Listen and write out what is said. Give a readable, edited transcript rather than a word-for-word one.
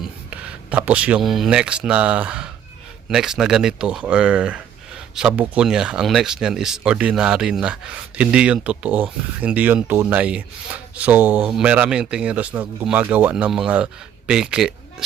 Tapos yung next na ganito or sa buko niya, ang next niyan is ordinary na. Hindi yun totoo, hindi yun tunay. So, maraming antingeros na gumagawa ng mga peke.